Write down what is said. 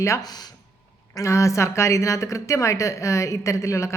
സർക്കാർ ഇതിനകത്ത് കൃത്യമായിട്ട് ഇത്തരത്തിലുള്ള.